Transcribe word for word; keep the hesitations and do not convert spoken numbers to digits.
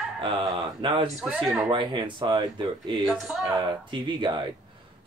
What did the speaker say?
Uh, now, as you can see on the right hand side, there is a T V guide.